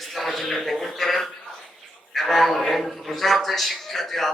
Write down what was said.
ইসলামের জন্য কবুল করেন এবং রোজার যে শিক্ষা যে।